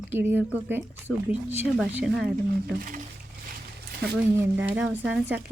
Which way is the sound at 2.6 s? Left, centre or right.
Right.